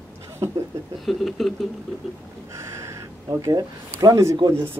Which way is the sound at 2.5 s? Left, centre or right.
Right.